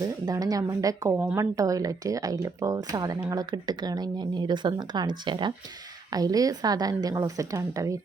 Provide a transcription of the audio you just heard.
ഇതാണ് നമ്മുടെ common toilet. അതിലിപ്പോൾ സാധനങ്ങളൊക്കെ ഇട്ടിരിക്കുകയാണ്. ഞാൻ ഒരു ദിവസം ഒന്ന് കാണിച്ചു തരാം. അതിൽ സാധാ ഇന്ത്യൻ ക്ലോസറ്റാണ് കേട്ടോ.